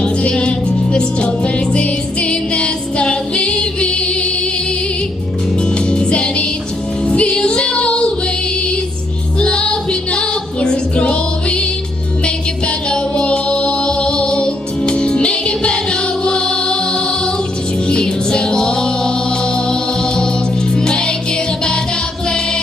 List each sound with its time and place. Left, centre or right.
0.0 s music: left
5.6 s music: left
7.4 s child singing: left
9.4 s music: left